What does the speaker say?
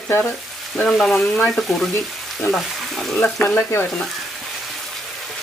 അച്ചാർ ഇത് കണ്ടോ, നന്നായിട്ട് കുറുകി കണ്ടോ, നല്ല സ്മെല്ലൊക്കെ വരുന്നത്.